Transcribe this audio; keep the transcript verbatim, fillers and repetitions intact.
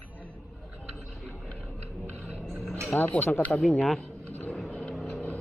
Tapos ang katabi niya,